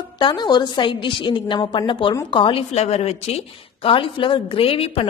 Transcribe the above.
ஒரு side dish இன்னைக்கு நம்ம பண்ண போகிறோம். காலிஃப்ளவர் வச்சு காலிஃப்ளவர் கிரேவி பண்ண.